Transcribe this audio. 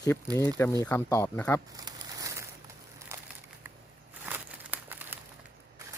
คลิปนี้จะมีคำตอบนะครับ